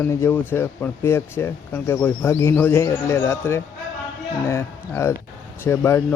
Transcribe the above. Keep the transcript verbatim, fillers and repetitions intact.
જેવું છે, પણ પેક છે, કારણ કે કોઈ ભાગી ન જાય એટલે રાત્રે. અને આ છે બહારનો.